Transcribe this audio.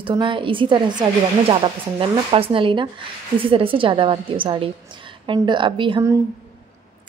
तो ना इसी तरह से साड़ी बांधना ज़्यादा पसंद है। मैं पर्सनली ना इसी तरह से ज़्यादा बांधती हूँ साड़ी। एंड अभी हम।